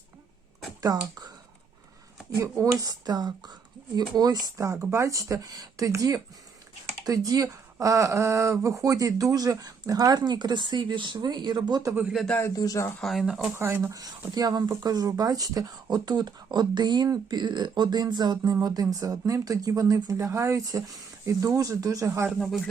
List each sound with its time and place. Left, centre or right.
0.8 s speech: right
2.4 s speech: right
4.5 s speech: right
12.5 s speech: left
13.0 s speech: centre
13.6 s speech: right
13.9 s speech: right
20.7 s speech: right
22.4 s speech: centre